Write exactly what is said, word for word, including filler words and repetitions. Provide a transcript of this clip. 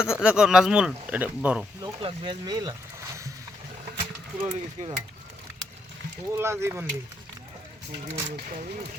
দেখো নাজমুল, এটা বড়। লোক লাগবে আজ মেলা। পুরো লেগেছে ওলা জীবন।